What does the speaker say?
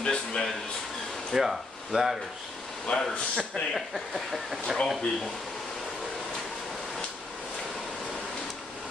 Disadvantages. Yeah, ladders. Ladders stink for old people.